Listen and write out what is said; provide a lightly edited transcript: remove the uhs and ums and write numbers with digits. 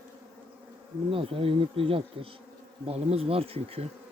Bundan sonra yumurtlayacaktır. Balımız var çünkü.